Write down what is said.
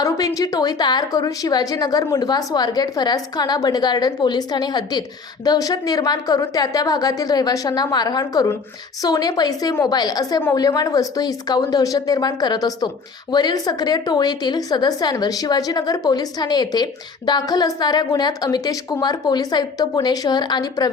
आरोपींची टोळी तयार करून शिवाजीनगर, मुंढवा, स्वारगेट, फरासखाना, बंडगार्डन पोलीस ठाणे हद्दीत दहशत निर्माण करून त्या त्या भागातील रहिवाशांना मारहाण करून सोने, पैसे, मोबाईल असे मौल्यवान वस्तू हिसकावून दहशत निर्माण करत असतो. वरील सक्रिय टोळीतील सदस्यांवर शिवाजीनगर पोलीस ठाणे येथे दाखल असणाऱ्या गुन्ह्यात अमितेश कुमार, पोलीस आयुक्त, पुणे शहर आणि प्रवीण.